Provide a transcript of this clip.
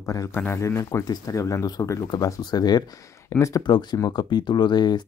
Para el canal en el cual te estaré hablando sobre lo que va a suceder en este próximo capítulo de